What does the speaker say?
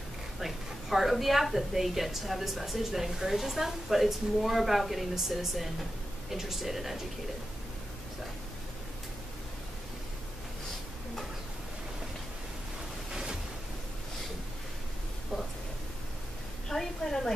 like part of the app that they get to have this message that encourages them, but it's more about getting the citizen interested and educated. So. Hold on a second. How do you plan on like